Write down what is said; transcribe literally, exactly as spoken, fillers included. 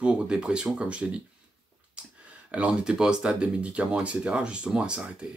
pour dépression, comme je t'ai dit. Elle n'en était pas au stade des médicaments, et cetera. Justement, elle s'arrêtait.